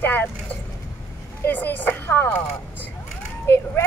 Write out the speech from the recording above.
Stabbed is his heart. It.